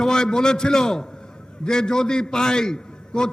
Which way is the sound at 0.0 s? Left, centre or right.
Left.